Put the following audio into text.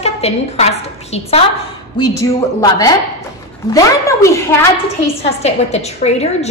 A thin crust pizza. We do love it. Then we had to taste test it with the Trader